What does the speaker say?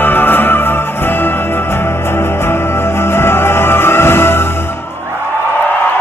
(no speech)